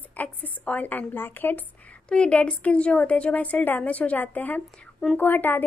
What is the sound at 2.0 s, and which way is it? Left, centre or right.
A woman's voice, centre.